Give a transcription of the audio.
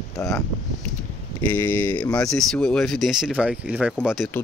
Tá? Mas o Evidência ele vai combater todo.